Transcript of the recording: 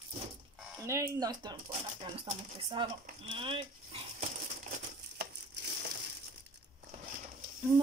Ay, no está por acá, no está muy pesado. Ay.